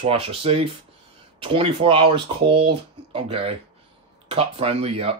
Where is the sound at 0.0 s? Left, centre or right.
Centre.